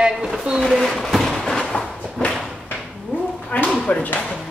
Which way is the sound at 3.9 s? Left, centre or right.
Left.